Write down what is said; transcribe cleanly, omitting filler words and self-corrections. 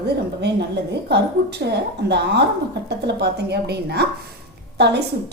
ரொம்பவே நல்லது. கருவுற்ற அந்த ஆரம்ப கட்டத்தில் பார்த்தீங்க அப்படின்னா தலை சுற்று.